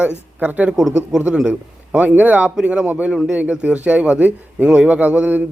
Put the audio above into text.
കറക്റ്റായിട്ട് കൊടുത്തിട്ടുണ്ട്. അപ്പോൾ ഇങ്ങനെ ഒരു ആപ്പ് നിങ്ങളുടെ മൊബൈലുണ്ട് എങ്കിൽ തീർച്ചയായും അത് നിങ്ങൾ ഒഴിവാക്കുക. അതുപോലെ തന്നെ.